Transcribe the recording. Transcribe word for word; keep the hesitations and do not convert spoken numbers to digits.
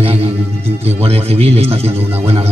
En, en que Guardia Civil está haciendo una buena labor.